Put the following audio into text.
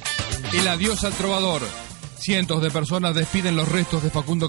El adiós al trovador. Cientos de personas despiden los restos de Facundo.